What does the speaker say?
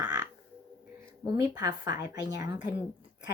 บ่มีผ้าฝ้ายผ้าหยังคัน